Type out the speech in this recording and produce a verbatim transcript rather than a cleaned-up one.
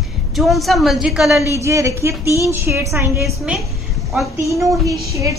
जो सा मर्जी कलर लीजिए। देखिए तीन शेड्स आएंगे इसमें और तीनों ही शेड्स।